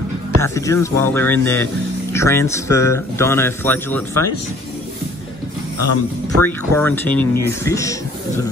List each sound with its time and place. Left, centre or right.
0.4 s a man's voice: centre
5.8 s speech: left
6.4 s a man's voice: centre